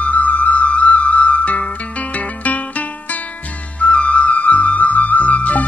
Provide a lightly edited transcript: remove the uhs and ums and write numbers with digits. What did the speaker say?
(no speech)